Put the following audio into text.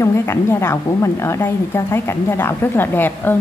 Trong cái cảnh gia đạo của mình ở đây thì cho thấy cảnh gia đạo rất là đẹp.